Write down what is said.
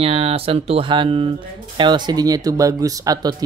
Sentuhan LCD-nya itu bagus atau tidak.